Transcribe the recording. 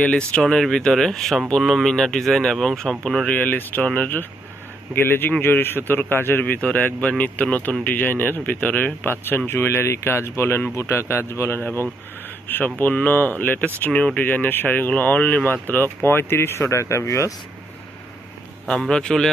Real স্টোনের ভিতরে সম্পূর্ণ মিনা ডিজাইন এবং সম্পূর্ণ রিয়েল স্টোনের গ্লেজিং জরি সুতোর কাজের ভিতরে একবার নিত্য নতুন ডিজাইনের ভিতরে পাচ্ছেন। জুয়েলারি কাজ বলেন, বুটা কাজ বলেন এবং সম্পূর্ণ লেটেস্ট নিউ ডিজাইনের শাড়িগুলো অনলি মাত্র 3500 টাকা ভিউয়ার্স। আমরা চলে।